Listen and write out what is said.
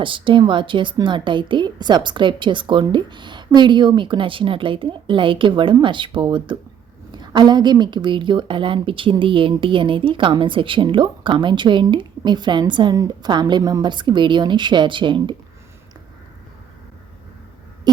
First time watch చేస్తున్నట్టయితే subscribe చేసుకోండి. Video మీకు నచ్చినట్లయితే లైక్ ఇవ్వడం మర్చిపోవద్దు. అలాగే మీకు వీడియో ఎలా అనిపించింది ఏంటి అనేది కామెంట్ సెక్షన్లో కామెంట్ చేయండి. మీ friends and family మెంబర్స్కి వీడియోని షేర్ చేయండి.